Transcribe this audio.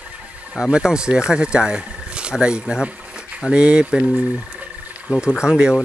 ไม่ต้องเสียค่าใช้จ่ายอะไรอีกนะครับ อันนี้เป็น ลงทุนครั้งเดียว